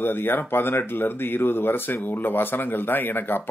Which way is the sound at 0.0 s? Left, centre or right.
Left.